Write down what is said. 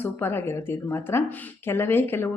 ಸೂಪರಾಗಿರುತ್ತೆ ಇದು ಮಾತ್ರ. ಕೆಲವೇ ಕೆಲವು.